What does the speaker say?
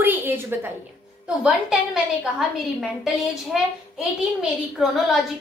पूरी एज बताई है। तो 110 मैंने कहा मेरी मेंटल एज है, 18 मेरी क्रोनोलॉजिकल।